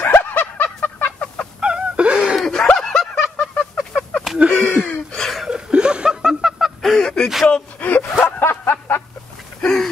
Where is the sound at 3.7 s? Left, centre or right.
Centre.